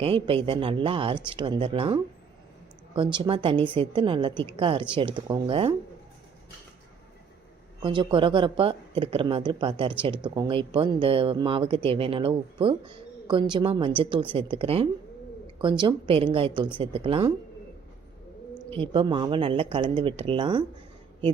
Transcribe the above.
இப்போ இதை நல்லா அரைச்சிட்டு வந்துடலாம். கொஞ்சமாக தண்ணி சேர்த்து நல்லா திக்காக அரைச்சி எடுத்துக்கோங்க. கொஞ்சம் கொரகொரப்பாக இருக்கிற மாதிரி பார்த்து அரைச்சி எடுத்துக்கோங்க. இப்போ இந்த மாவுக்கு தேவையான அளவு உப்பு, கொஞ்சமாக மஞ்சத்தூள் சேர்த்துக்கிறேன். கொஞ்சம் பெருங்காயத்தூள் சேர்த்துக்கலாம். இப்போ மாவை நல்லா கலந்து விட்டுடலாம்.